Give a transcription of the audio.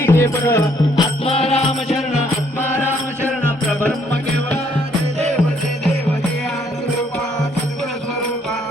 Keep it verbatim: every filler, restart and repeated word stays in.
आत्मा राम शरण, आत्मा राम शरण, परब्रह्म केवळ. जय देव जय देव जय. स्वरूपा सद्गुण स्वरूपा.